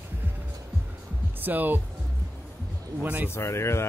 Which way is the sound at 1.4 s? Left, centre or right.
Right.